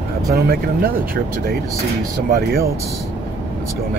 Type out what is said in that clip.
I plan on making another trip today to see somebody else that's going to